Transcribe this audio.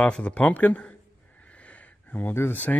Off of the pumpkin, and we'll do the same.